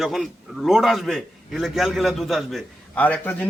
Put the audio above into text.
যখন লোড আসবে এগুলো গেল গেলে দুধ আসবে। আর একটা জিনিস।